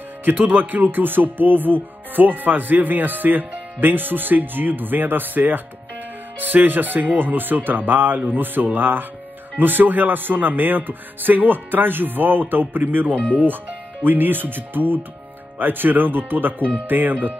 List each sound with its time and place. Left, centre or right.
0.3 s speech: right